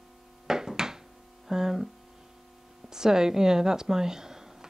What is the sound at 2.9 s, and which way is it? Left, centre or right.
Speech, centre.